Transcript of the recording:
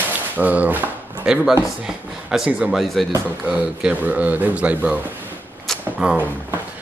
Everybody say, I seen somebody say this on camera. They was like, bro,